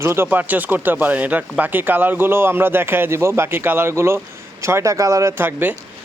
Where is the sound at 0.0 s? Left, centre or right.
Right.